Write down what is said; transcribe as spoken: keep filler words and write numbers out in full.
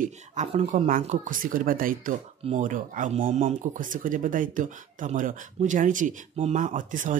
ଆପଣଙ୍କ ମାଆଙ୍କୁ ଖୁସି କରିବା ଦାୟିତ୍ୱ ମୋର, ଆଉ ମୋ ମମ୍କୁ ଖୁସି କରିବା ଦାୟିତ୍ୱ ତମର। ମୁଁ ଜାଣିଛି ମୋ ମା' ଅତି ସହଜ।